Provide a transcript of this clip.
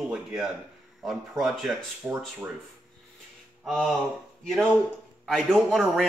Again on Project SportsRoof. You know, I don't want to rant.